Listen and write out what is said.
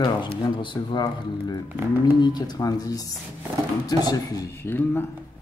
Alors, je viens de recevoir le Mini 90 de chez Fujifilm.